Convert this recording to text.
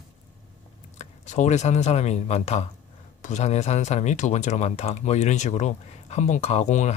서울에 사는 사람이 많다, 부산에 사는 사람이 두 번째로 많다, 뭐 이런 식으로 한번 가공을.